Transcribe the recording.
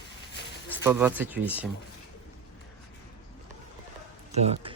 128. Так.